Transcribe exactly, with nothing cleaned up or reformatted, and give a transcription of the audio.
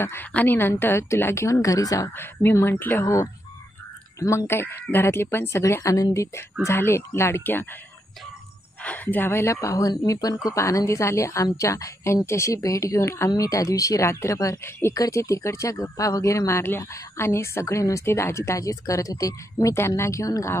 आणि नंतर तुला घेऊन घरी जाऊ. मी म्हटलं हो. मग काय, घरातले पण सगळे आनंदित झाले लाडक्या जावायला पाहून. मी पण खूप आनंदी झाले आमच्या यांच्याशी भेट घेऊन. आम्ही त्या दिवशी रात्रभर इकडचे तिकडच्या गप्पा वगैरे मारल्या आणि सगळे नुसते दाजी दाजीच करत होते. मी त्यांना घेऊन गाव.